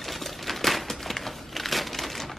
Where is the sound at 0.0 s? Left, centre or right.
Centre.